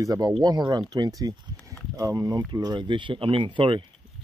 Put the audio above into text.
Is about 120 non-polarization. I mean, sorry,